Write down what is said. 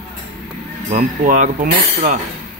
Vamos pôr água para mostrar.